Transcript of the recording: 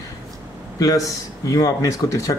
Plus यूँ आपने इसको तिरछा।